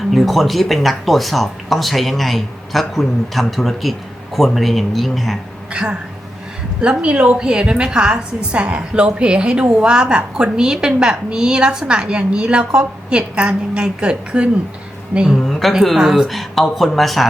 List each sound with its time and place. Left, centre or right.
0.1 s speech: centre
5.7 s a woman's voice: centre
15.4 s a woman's voice: centre
16.0 s a woman's voice: centre
16.3 s speech: centre